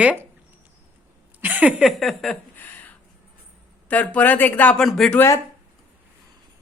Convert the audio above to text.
तर परत एकदा आपण भेटूयात.